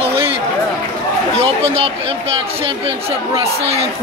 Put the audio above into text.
He opened up Impact Championship Wrestling in